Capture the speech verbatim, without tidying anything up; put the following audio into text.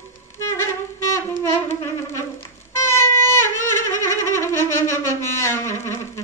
(no speech)